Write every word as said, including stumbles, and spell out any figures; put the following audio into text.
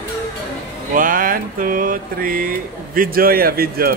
One, two, three. Video ya, video.